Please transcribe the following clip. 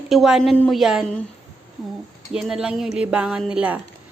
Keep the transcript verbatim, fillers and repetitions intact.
Iwanan mo yan. Oh, yan na lang yung libangan nila.